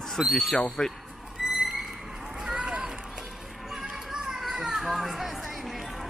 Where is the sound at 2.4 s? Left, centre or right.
Centre.